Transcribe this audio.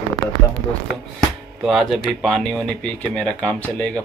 बताता हूँ दोस्तों। तो आज अभी पानी वानी पी के मेरा काम चलेगा।